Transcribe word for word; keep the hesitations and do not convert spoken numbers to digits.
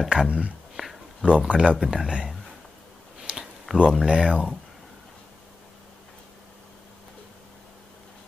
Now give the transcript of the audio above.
ขันธ์ รวมกันแล้วเป็นอะไร รวมแล้ว